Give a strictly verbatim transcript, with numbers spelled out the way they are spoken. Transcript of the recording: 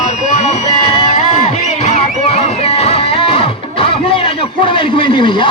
இளையராஜா கூடவே இருக்க வேண்டிய ஐயா.